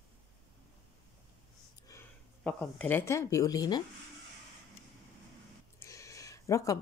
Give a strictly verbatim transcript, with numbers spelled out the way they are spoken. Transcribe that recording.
رقم ثلاثة بيقول لي هنا رقم.